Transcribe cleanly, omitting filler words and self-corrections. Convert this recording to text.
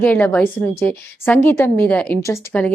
ఏళ్ల వయసు నుంచే సంగీతం మీద ఇంట్రెస్ట్ కలిగి.